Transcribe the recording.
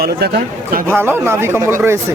খুব ভালো নাভি কম্বল রয়েছে।